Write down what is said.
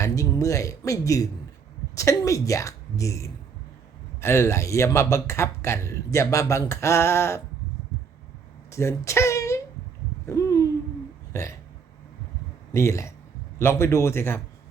ยิ่งเมื่อย ไม่ยืน ฉันไม่อยากยืน อะไรอย่ามาบังคับกัน อย่ามาบังคับ เดินใช่ นี่แหละ ลองไปดูสิครับ